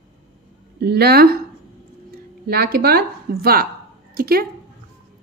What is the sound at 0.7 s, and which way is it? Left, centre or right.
Speech, right.